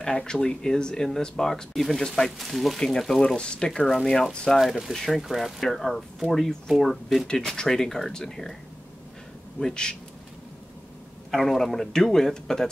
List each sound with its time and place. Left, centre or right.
0.0 s speech: centre
3.3 s speech: centre
7.2 s speech: centre
9.6 s speech: centre
11.3 s speech: centre